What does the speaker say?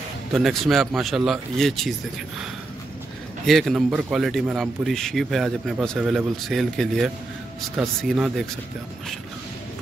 तो नेक्स्ट में आप माशाल्लाह ये चीज़ देखें, एक नंबर क्वालिटी में रामपुरी शीप है आज अपने पास अवेलेबल सेल के लिए। इसका सीना देख सकते हैं आप माशाल्लाह।